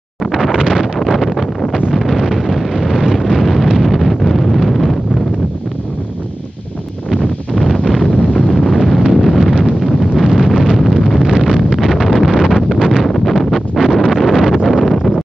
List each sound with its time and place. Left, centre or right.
0.2 s wind noise: centre
0.6 s wind noise: right
1.0 s a sound: centre
1.9 s wind noise: centre
7.1 s wind noise: centre
8.7 s wind noise: centre
11.2 s wind noise: centre
11.8 s wind noise: centre